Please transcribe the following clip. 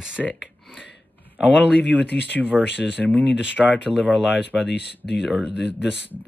Sick. I want to leave you with these two verses, and we need to strive to live our lives by this.